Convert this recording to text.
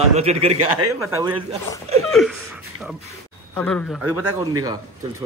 करके आए बताओ ऐसा। अबे रुक जा। अभी पता कौन दिखा? चल।